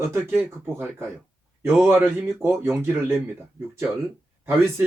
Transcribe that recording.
어떻게 극복할까요? 여호와를 힘입고 용기를 냅니다. 6절 다윗의.